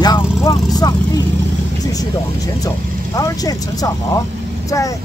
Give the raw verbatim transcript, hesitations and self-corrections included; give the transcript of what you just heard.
仰望上帝，继续的往前走。而见陈少豪在。